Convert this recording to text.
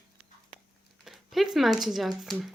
Pet mi açacaksın?